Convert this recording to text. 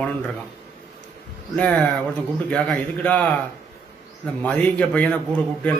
போகணுன்னு இருக்கான். உடனே ஒருத்தன் கூப்பிட்டு கேட்கான், எதுக்குடா இந்த மதியங்க பையனை கூட கூப்பிட்டு?